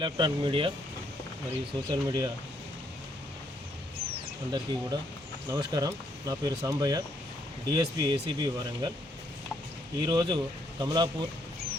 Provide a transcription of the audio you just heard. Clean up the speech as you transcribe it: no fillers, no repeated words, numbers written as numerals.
Electronic media మరియు social media అందరికీ కూడా నమస్కారం. నా పేరు సాంబయ్య, డిఎస్పి ఏసీబీ వరంగల్. ఈరోజు కమలాపూర్